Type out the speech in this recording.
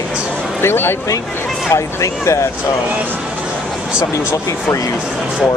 They were. I think that somebody was looking for you for.